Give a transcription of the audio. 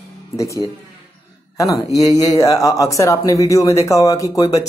देखिए, है ना, ये अक्सर आपने वीडियो में देखा होगा कि कोई बच्चा।